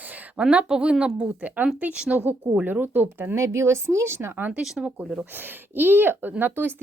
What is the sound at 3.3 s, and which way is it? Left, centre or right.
Speech, right.